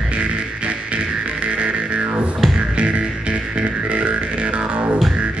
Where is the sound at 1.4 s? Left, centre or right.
Right.